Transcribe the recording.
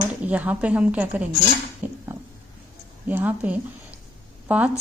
और यहाँ पे हम क्या करेंगे, यहाँ पे 5।